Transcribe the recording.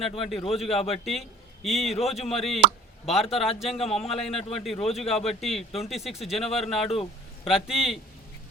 రోజు కాబట్టి, ఈ రోజు మరి భారత రాజ్యాంగం అమలైనటువంటి రోజు కాబట్టి 26 జనవరి నాడు ప్రతి